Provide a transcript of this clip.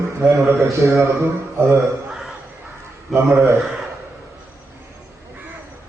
ഞാനിവിടെ കച്ചേരി നടത്തും. അത് നമ്മുടെ.